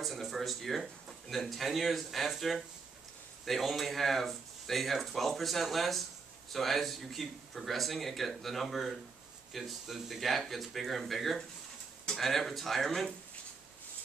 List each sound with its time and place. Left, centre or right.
0.0 s speech: centre